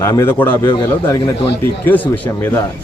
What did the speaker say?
నా మీద కూడా అభియోగాలు జరిగినటువంటి కేసు విషయం మీద.